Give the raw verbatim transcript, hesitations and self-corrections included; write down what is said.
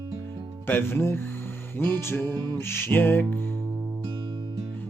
pewnych niczym śnieg.